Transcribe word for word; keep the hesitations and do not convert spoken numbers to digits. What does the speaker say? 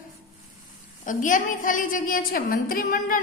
અગિયારમી ખાલી જગ્યા છે, મંત્રીમંડળ.